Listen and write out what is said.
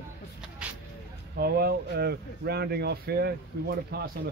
Oh well, rounding off here, we want to pass on a